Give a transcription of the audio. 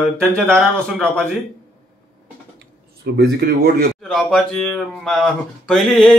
तेंच्या दारार वचून रावपाची. So basically vote घे रावपाची. पयलीं हे.